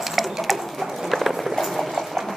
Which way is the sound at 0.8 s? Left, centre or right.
Centre.